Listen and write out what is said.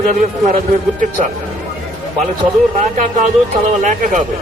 చదివిస్తున్నారు, అది మీరు గుర్తించాలి. వాళ్ళ చదువు రాక కాదు, చదవలేక కాదు.